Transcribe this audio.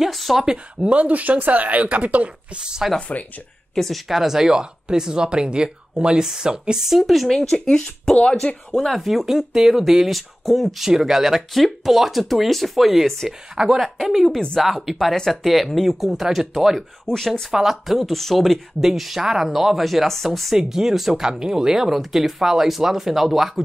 E a Usopp manda o Shanks, o capitão, sai da frente. Que esses caras aí, ó, precisam aprender uma lição. E simplesmente explode o navio inteiro deles com um tiro, galera. Que plot twist foi esse? Agora, é meio bizarro e parece até meio contraditório o Shanks falar tanto sobre deixar a nova geração seguir o seu caminho. Lembram que ele fala isso lá no final do arco?